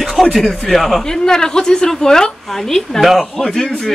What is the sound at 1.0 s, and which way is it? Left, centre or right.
A woman's voice, centre.